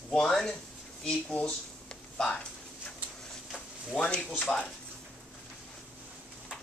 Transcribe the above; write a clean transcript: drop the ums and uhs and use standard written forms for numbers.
1 equals 5. 1 equals 5.